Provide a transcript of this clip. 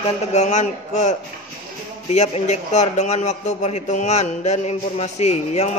Tegangan ke tiap injektor dengan waktu perhitungan dan informasi yang.